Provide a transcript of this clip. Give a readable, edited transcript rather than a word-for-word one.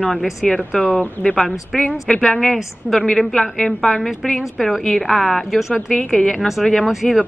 Al desierto de Palm Springs. El plan es dormir en Palm Springs, pero ir a Joshua Tree, que nosotros ya hemos ido.